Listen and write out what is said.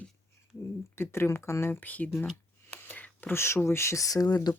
Підтримка необхідна. Прошу вищі сили.